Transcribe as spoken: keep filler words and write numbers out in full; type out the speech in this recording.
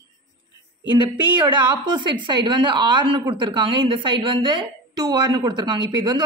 இந்த பியோட opposite side வந்து ஆர்னு கொடுத்துருக்காங்க. இந்த சைடு வந்து டூ ஆர்னு கொடுத்துருக்காங்க. இப்போ இது வந்து.